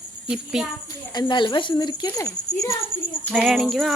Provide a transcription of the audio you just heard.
ഇപ്പി. എന്തായാലും വിശന്നിരിക്കല്ലേ? വേണമെങ്കിൽ.